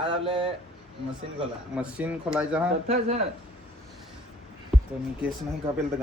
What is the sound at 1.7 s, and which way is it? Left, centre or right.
Speech, centre.